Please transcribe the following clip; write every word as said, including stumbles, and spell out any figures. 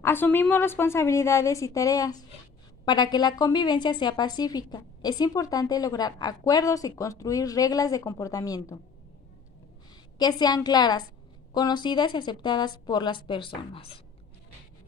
Asumimos responsabilidades y tareas. Para que la convivencia sea pacífica, es importante lograr acuerdos y construir reglas de comportamiento que sean claras, conocidas y aceptadas por las personas.